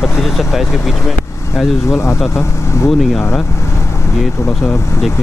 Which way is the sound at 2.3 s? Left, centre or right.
Left.